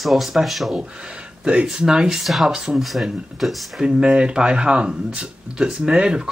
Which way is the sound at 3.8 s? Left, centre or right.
Centre.